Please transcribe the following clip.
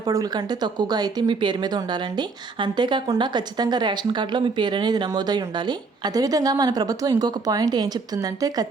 అడుగుల కంటే తక్కువగా అయితే మీ పేరు మీద ఉండాలండి. అంతేకాకుండా ఖచ్చితంగా రేషన్ కార్డులో మీ పేరు అనేది నమోదై ఉండాలి. అదేవిధంగా మన ప్రభుత్వం ఇంకొక పాయింట్ ఏం చెప్తుందంటే,